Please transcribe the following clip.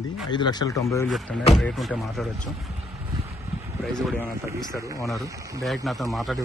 5,90,000 చెప్తుండే. రేట్ ఉంటే మాట్లాడవచ్చు. ప్రైస్ కూడా ఏమైనా తగ్గిస్తారు ఓనరు. డైరెక్ట్ నాతో మాట్లాడి.